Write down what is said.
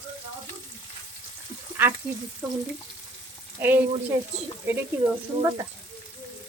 আর কি দিচ্ছ বলি? এই এটা কি রসুন বাটা?